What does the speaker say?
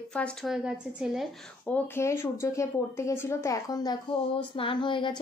Breakfast হয়ে গেছে ছেলের, ও খেয়ে সূর্য খেয়ে পড়তে গেছিলো। তো এখন দেখো ও স্নান হয়ে গেছে।